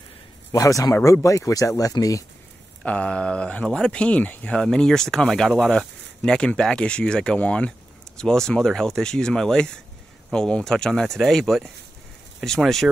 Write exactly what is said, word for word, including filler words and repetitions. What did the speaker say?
while I was on my road bike, which that left me uh, in a lot of pain uh, many years to come. I got a lot of neck and back issues that go on, as well as some other health issues in my life. I won't touch on that today, but I just want to share.